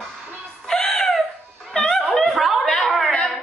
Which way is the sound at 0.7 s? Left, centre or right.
Centre.